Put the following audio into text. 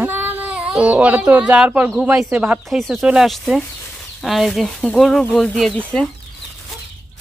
তো ওরা তো যাওয়ার পর ঘুমাইছে, ভাত খাইছে, চলে আসছে। আর এই যে গরুর গোল দিয়ে দিছে।